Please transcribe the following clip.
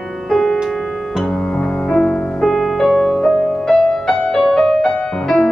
(no speech)